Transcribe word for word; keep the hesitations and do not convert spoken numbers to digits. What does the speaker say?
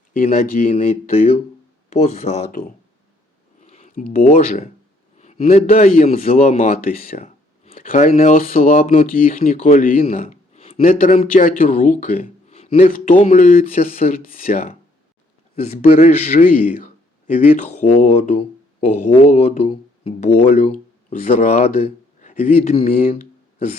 І надійний тил позаду. Боже, не дай їм зламатися, хай не ослабнуть їхні коліна, не тремтять руки, не втомлюються серця. Збережи їх від холоду, голоду, болю, зради, від мін,